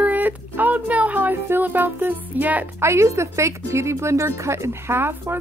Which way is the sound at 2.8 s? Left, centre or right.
Right.